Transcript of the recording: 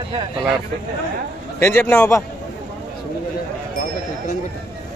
Colours. ఏం చెప్పినావు అబ్బా?